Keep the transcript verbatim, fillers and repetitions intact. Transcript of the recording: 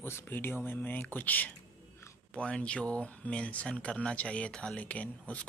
उस वीडियो में मैं कुछ पॉइंट जो मेंशन करना चाहिए था लेकिन उसको।